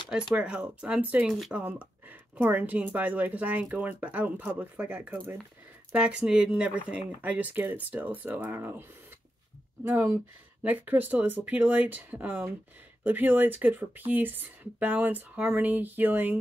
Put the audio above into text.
I swear it helps. I'm staying quarantined, by the way, because I ain't going out in public if I got COVID. Vaccinated and everything, I just get it still, so I don't know. Next crystal is lepidolite. Lepidolite's good for peace, balance, harmony, healing.